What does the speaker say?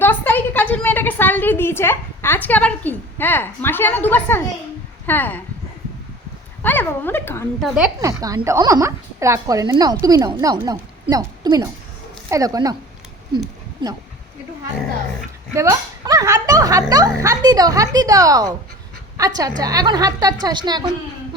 10 তারিখে কাজের মেয়েটাকে স্যালারি দিয়েছে, আজকে আবার কি? হ্যাঁ, মাসে আনা দুবার স্যালারি। হ্যাঁ, আরে বাবা, আমাদের কানটা দেখ না, কানটা। ও মামা রাগ করে না, নাও তুমি নাও, নাও নাও নাও, তুমি নাও, এই দেখো নাও, নাও। একটু হাত দাও। দেবো আমার হাত দাও, হাত দাও, হাত দিয়ে দাও, হাত দিয়ে দাও। আচ্ছা আচ্ছা, এখন হাত টাত চাস না এখন।